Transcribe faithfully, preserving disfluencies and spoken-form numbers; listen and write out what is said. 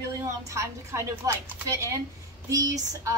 Really long time to kind of like fit in. These uh,